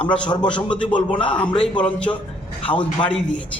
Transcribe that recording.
আমরা সর্বসম্মতি বলবো না, আমরাই বরঞ্চ হাউস বাড়িয়ে দিয়েছি।